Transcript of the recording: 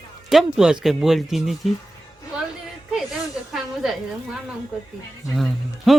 કેમ તું આજ કઈ બોલતી નથી? બોલતી ખાઈ તમે કે ખાઈ મજા આવી, હું આમ આમ કરતી. હા, શું?